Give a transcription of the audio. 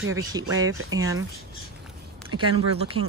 We have a heat wave, and again, we're looking